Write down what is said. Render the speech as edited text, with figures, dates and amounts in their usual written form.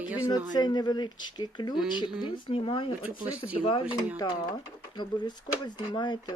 Я знаю. Він оцей невеличкий ключик, Мгм. Він знімає Оцю пластинку оцих два зняти. Вінта. Обов'язково знімаєте.